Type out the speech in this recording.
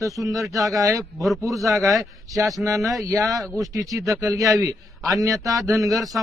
सुंदर जागा आहे, भरपूर जागा आहे. शासनानं या गोष्टीची दखल घ्यावी, अन्यथा धनगर.